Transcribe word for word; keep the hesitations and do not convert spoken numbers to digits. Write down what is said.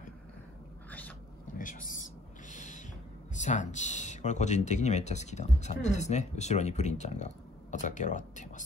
お願いします。サンジ。これ個人的にめっちゃ好きなサンジですね。後ろにプリンちゃんがあざけらってます。